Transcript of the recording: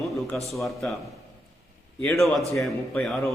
లూకా సువార్త 7వ అధ్యాయం 36వ.